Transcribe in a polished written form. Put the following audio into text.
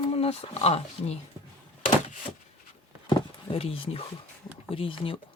У нас. А, ні. Різні.